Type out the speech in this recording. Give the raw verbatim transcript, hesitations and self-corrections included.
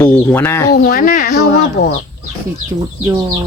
ปู่หัวหน้า ปู่หัวหน้าเฮามาบอก สิจุดอยู่